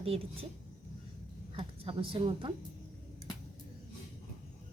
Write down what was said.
দিয়ে দিচ্ছি হাফ চামচের মতন।